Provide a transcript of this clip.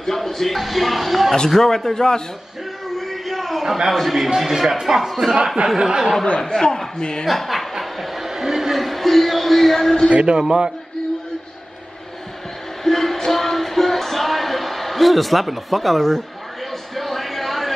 That's your girl right there, Josh. Yep. How mad would you be if she just got tossed? Fuck, man. You can feel the energy. How you doing, Mark? This is just slapping the fuck out of her.